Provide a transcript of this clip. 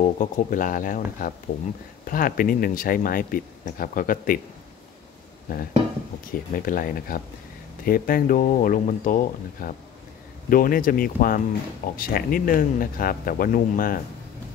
ก็ครบเวลาแล้วนะครับ ผมพลาดไปนิดนึงใช้ไม้ปิดนะครับเขาก็ติด นะโอเคไม่เป็นไรนะครับ เทแป้งโดลงบนโต๊ะนะครับ โดเนี่ยจะมีความออกแฉะนิดนึงนะครับ แต่ว่านุ่มมาก